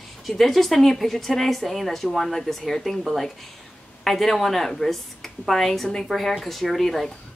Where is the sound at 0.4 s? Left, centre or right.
Centre.